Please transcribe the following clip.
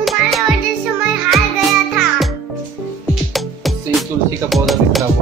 तुम्हारे वजह से मैं हार गया था। इससे तुलसी का पौधा भी खराब।